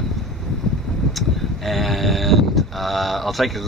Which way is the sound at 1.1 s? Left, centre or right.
Centre.